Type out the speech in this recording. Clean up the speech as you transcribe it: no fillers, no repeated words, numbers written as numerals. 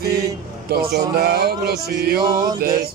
Τόσο ναό προσιόντες.